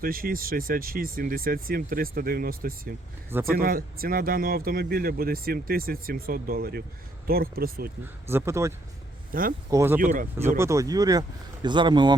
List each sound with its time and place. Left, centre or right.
0.0 s speech: right
8.0 s speech: centre
9.3 s speech: right
9.6 s speech: centre
10.0 s speech: right
10.6 s speech: centre